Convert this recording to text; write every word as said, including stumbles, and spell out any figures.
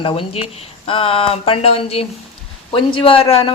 ಒಂಜಿ ಪಂಡ ಒಂಜಿ ಒಂಜಿ ವಾರ.